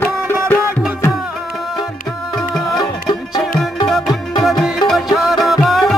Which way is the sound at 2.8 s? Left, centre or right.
Left.